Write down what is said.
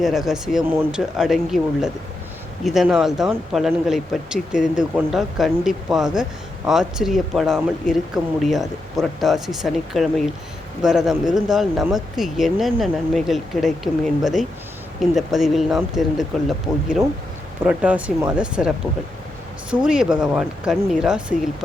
ரகசியம் ஒன்று அடங்கி உள்ளது. இதனால் தான் பலன்களை பற்றி தெரிந்து கொண்டால் கண்டிப்பாக ஆச்சரியப்படாமல் இருக்க முடியாது. புரட்டாசி சனிக்கிழமையில் விரதம் இருந்தால் நமக்கு என்னென்ன நன்மைகள் கிடைக்கும் என்பதை இந்த பதிவில் நாம் தெரிந்து கொள்ளப் போகிறோம். புரட்டாசி மாத சிறப்புகள். சூரிய பகவான் கன்னி ராசியில்.